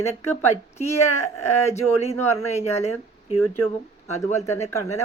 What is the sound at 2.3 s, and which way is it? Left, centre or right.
Speech, centre.